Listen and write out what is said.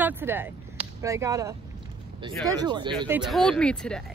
Not today, but I gotta schedule it. They told me today.